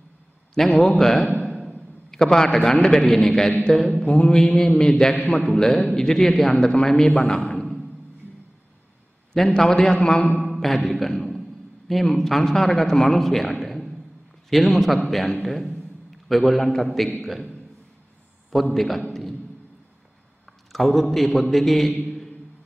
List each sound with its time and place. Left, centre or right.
0.6 s a man's voice: centre
3.9 s a sound: left
4.6 s a man's voice: centre
5.3 s a sound: left
5.6 s a man's voice: centre
6.7 s a man's voice: centre
7.2 s a sound: left
9.6 s a man's voice: centre
10.5 s a man's voice: centre
18.5 s a man's voice: centre
20.7 s a man's voice: centre